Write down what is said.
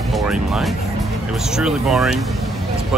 Boring life. It was truly boring.